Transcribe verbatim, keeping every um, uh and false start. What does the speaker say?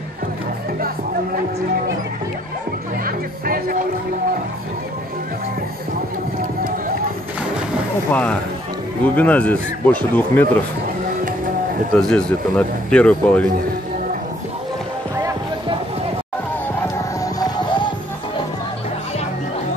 Опа! Глубина здесь больше двух метров. Это здесь где-то на первой половине.